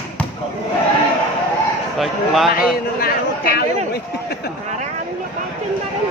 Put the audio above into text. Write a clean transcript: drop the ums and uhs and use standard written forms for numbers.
សាច់បាន នឹងណាកៅ។